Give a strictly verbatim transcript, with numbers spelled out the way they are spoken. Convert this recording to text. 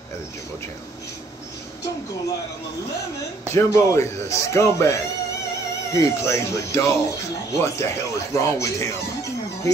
At the Jimbo Channel. Don't go light on the lemon. Jimbo is a scumbag. He plays with dolls. What the hell is wrong with him? He